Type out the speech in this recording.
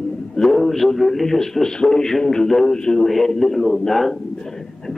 Those of religious persuasion to those who had little or none.